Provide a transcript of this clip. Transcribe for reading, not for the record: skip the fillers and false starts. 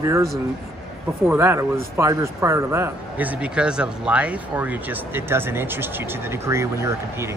Years, and before that, it was 5 years prior to that. Is it because of life, or it doesn't interest you to the degree when you're competing?